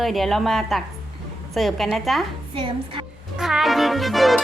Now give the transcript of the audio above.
เดี๋ยวเรามาตักเสิร์ฟกันนะจ๊ะ เสริมค่ะ ค่ะยืนอยู่ดู